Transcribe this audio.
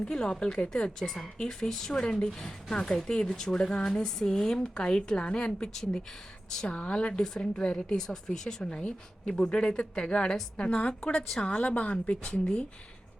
లోపలికైతే వచ్చేసాం. ఈ ఫిష్ చూడండి, నాకైతే ఇది చూడగానే సేమ్ కైట్ లానే అనిపించింది. చాలా different varieties of fishes ఉన్నాయి. ఈ బుడ్డోడైతే తెగ ఆడేస్తున్నాడు. నాకు కూడా చాలా బాగా అనిపించింది.